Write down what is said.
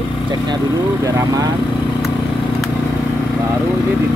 Ceknya dulu biar aman. Baru ini.